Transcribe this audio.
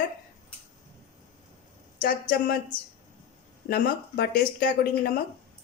4 चम्मच नमक बा टेस्ट के अकॉर्डिंग नमक।